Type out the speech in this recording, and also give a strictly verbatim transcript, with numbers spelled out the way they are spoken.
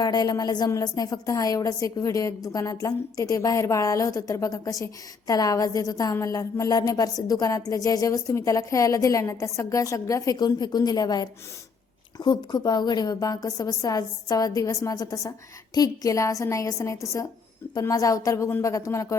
काढायला मला जमलंच नाही. फक्त हा एवढाच एक व्हिडिओ आहे दुकानातला. ते ते बाहेर बाळ आलं होतं, तर बघा कसे त्याला आवाज देत होता हा मल्हार. मल्हारने पार दुकानातल्या ज्या ज्या वस्तू मी त्याला खेळायला दिल्या ना, त्या सगळ्या सगळ्या फेकून फेकून दिल्या बाहेर. खूप खूप अवघड आहे बाबा. कसं बसं आजचा दिवस माझा तसा ठीक गेला, असं नाही असं नाही तसं, पण माझा अवतार बघून बघा, तुम्हाला कळ.